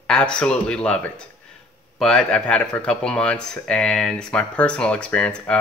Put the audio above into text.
Absolutely love it. But I've had it for a couple months and it's my personal experience.